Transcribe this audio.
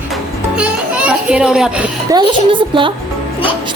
Bak geri oraya attık. Biraz da şimdi zıpla.